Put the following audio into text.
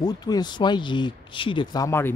ိုးသွင်းစွမ်းရည်ရှိတဲ့ကစားသမားတွေ။